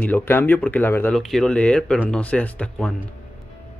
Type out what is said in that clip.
Ni lo cambio porque la verdad lo quiero leer, pero no sé hasta cuándo.